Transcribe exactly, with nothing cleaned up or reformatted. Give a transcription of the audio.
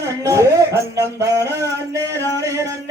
நன்னா அன்னம் தானே நானே.